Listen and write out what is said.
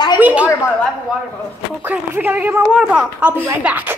I have a water bottle. I have a water bottle. Oh crap, I forgot to get my water bottle. I'll be right back.